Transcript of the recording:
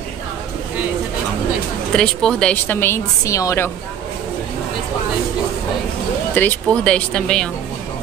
3 por 10 também de senhora, ó. 3 por 10 também, ó.